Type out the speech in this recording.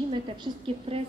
Te wszystkie freski.